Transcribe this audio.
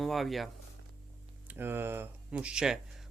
Я, ну, ще.